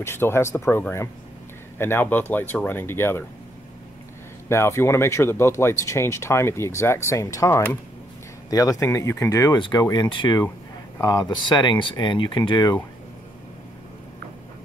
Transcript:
Which still has the program, and now both lights are running together. Now, if you want to make sure that both lights change time at the exact same time, the other thing that you can do is go into the settings, and you can do